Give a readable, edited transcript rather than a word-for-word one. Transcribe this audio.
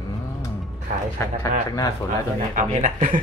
ขาย ชักหน้าสนแล้วตัวนี้ เอาให้หนัก